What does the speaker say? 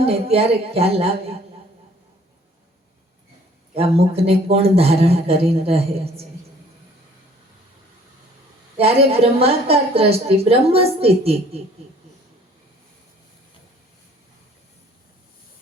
ને ત્યારે ખ્યાલ આવે કે આ મુખને કોણ ધારણ કરીને રહે છે. ત્યારે બ્રહ્માકાર દ્રષ્ટિ, બ્રહ્મ સ્થિતિ.